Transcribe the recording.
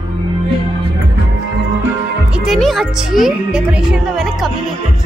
इतनी अच्छी डेकोरेशन तो मैंने कभी नहीं देखी।